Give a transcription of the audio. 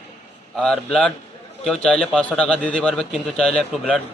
আর blood কেউ চাইলে 500 টাকা দিতে পারবে, কিন্তু চাইলে একটু ব্লাড।